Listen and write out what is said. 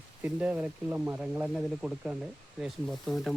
ഇതിന്റെ വിലക്കുള്ള മരങ്ങൾ തന്നെ ഇതിൽ കൊടുക്കാണ്ട് ഏകദേശം 150.